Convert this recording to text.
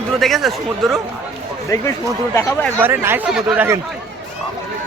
সমুদ্র দেখেছে? সমুদ্র দেখবেন, সমুদ্র দেখাবো একবারে, নাইট সমুদ্র দেখেন।